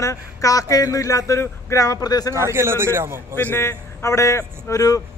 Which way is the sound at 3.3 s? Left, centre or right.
Left.